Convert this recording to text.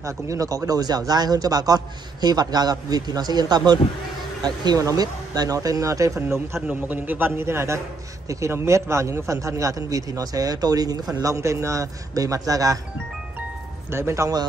Cũng như nó có cái độ dẻo dai hơn cho bà con. Khi vặt gà gặt vịt thì nó sẽ yên tâm hơn. Đấy, khi mà nó miết đây, nó trên phần núm, thân núm nó có những cái vân như thế này đây, thì khi nó miết vào những cái phần thân gà thân vịt thì nó sẽ trôi đi những cái phần lông trên bề mặt da gà. Đấy, bên trong.